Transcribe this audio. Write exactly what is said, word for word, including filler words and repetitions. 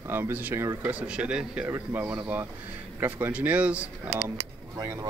I'm busy showing a request of Shede here, written by one of our graphical engineers. Um, running on the